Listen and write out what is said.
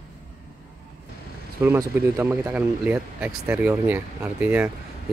Sebelum masuk pintu utama kita akan lihat eksteriornya, artinya.